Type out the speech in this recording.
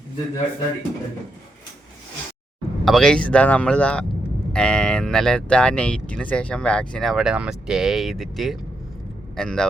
അപ്പോൾ ഗൈസ്, ഇതാ നമ്മളിതാ ഇന്നലത്തെ ആ നൈറ്റിന് ശേഷം വാക്സിൻ അവിടെ നമ്മൾ സ്റ്റേ ചെയ്തിട്ട് എന്താ.